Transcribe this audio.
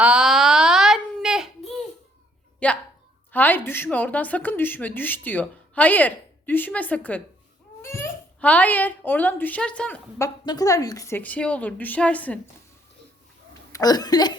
Anne. Ya hayır, düşme oradan, sakın düşme. Düş diyor. Hayır, düşme sakın. Hayır, oradan düşersen bak ne kadar yüksek şey olur, düşersin. Öyle.